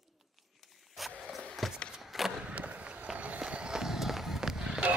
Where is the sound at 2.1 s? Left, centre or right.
Centre.